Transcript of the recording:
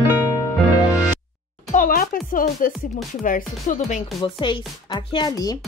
Olá, pessoas desse multiverso, tudo bem com vocês? Aqui é a Ali.